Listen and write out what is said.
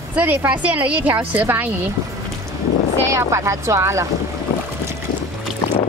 这里发现了一条石斑鱼，现在要把它抓了。